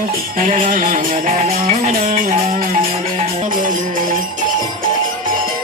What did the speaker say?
Hare Ram Hare Ram Ram Ram Hare Hare.